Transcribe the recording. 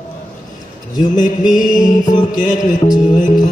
You make me forget where to I.